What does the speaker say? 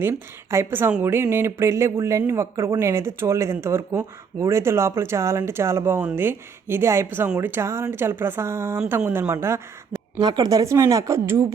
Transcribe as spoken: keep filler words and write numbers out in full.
అయ్యప్ప స్వామి గుడి. నేను ఇప్పుడు వెళ్ళే గుళ్ళన్నీ ఒక్కడ కూడా నేనైతే చూడలేదు ఇంతవరకు. గుడి అయితే లోపల చాలా అంటే చాలా బాగుంది. ఇది అయ్యప్ప స్వామి గుడి. చాలా అంటే చాలా ప్రశాంతంగా ఉందన్నమాట. అక్కడ దర్శనమైనాక జూ.